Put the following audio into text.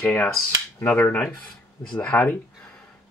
KS, another knife. This is a Hattie.